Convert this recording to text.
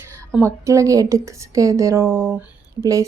ಮಕ್ಕಳಿಗೆ ಎಟಕಿಸದಿರೋ ಪ್ಲೇಸ್.